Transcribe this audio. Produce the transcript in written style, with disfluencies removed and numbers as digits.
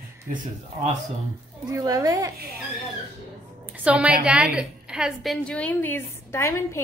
This is awesome. Do you love it? So my dad has been doing these diamond paintings.